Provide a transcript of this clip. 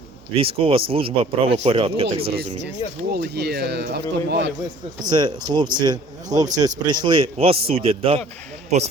Військова служба правопорядку, я так зрозумів. Ствол є, автомат. Це хлопці ось прийшли, вас судять, да? По